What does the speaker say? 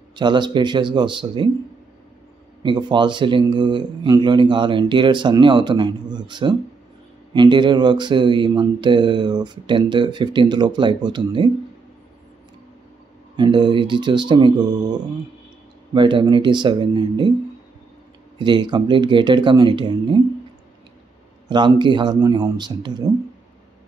చాలా స్పేషియస్గా వస్తుంది. మీకు fall ceiling including all interiors అన్నీ అవుతున్నాయండి works. Interior works ఈ month 10th 15th లోపల అయిపోతుంది. అండ్ ఇది చూస్తే మీకు బయట అమ్యూనిటీస్ అవన్నీ అండి. ఇది complete gated community అండి. రామ్కి హార్మోనీ హోమ్స్ అంటారు.